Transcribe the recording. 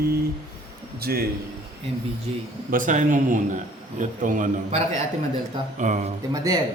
J. MBJ. Basahin mo muna itong ano. Para kay Ate Madel to. Ah. Ate Madel.